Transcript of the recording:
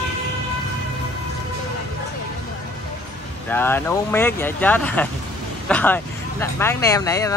Trời, nó uống miết vậy chết rồi. Rồi, bán nem nãy.